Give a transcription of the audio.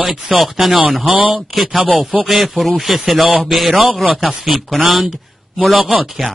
ساختن آن‌ها که توافق فروش سلاح به عراق را تصویب کنند ملاقات کرد.